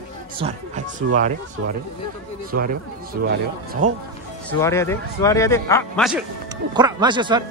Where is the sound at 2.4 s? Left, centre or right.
Right.